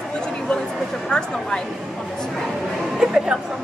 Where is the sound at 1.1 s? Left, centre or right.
Centre.